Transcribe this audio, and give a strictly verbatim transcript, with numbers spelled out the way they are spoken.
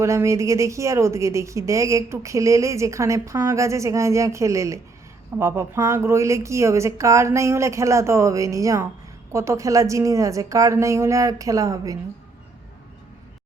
বলে আমি এদিকে দেখি আর ওদিকে দেখি। দেখ একটু খেলে এলে, যেখানে ফাঁক আছে সেখানে যা খেলে এলে। বাবা, ফাঁক রইলে কী হবে, সে কার্ড নাই হলে খেলা তো হবে নি। যাও, কত খেলার জিনিস আছে, কার্ড নাই হলে আর খেলা হবে না।